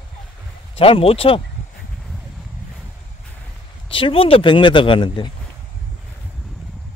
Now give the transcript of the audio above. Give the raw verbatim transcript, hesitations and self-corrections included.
잘 못 쳐. 칠 번도 백 미터 가는데.